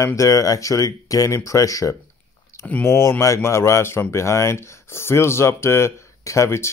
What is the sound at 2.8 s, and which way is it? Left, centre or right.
Speech, left.